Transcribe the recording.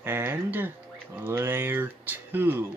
And layer 2.